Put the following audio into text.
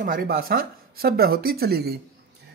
हमारी भाषा सभ्य होती चली गई।